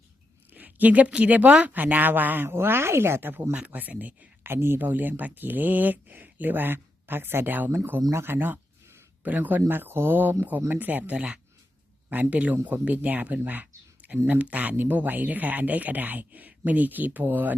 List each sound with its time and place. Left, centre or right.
0.5 s a woman's voice: right
3.5 s speech: right
4.4 s speech: right
8.1 s a woman's voice: right
9.2 s a woman's voice: right
12.0 s speech: right